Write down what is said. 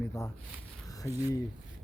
이.